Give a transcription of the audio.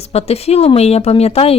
Спатифілуми, я пам'ятаю,